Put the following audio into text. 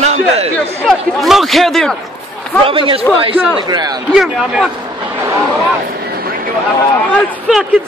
Numbers. Look how they're rubbing his face on the ground. You're fucking. That's fucking.